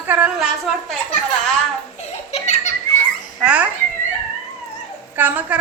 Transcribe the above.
करायला लाज वाटतंय तुम्हाला? हा, काम.